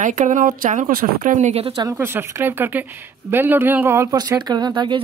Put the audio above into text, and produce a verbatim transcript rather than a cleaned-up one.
Like कर देना और चैनल को सब्सक्राइब नहीं किया तो चैनल को सब्सक्राइब करके बेल नोटिफिकेशन को ऑल पर सेट कर देना ताकि।